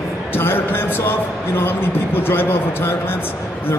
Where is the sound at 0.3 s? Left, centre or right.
Left.